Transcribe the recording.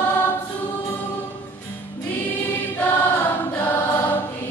Chu mi tam tak.